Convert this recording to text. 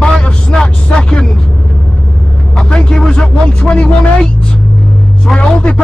Might have snatched second. I think he was at 121.8. So it all depends.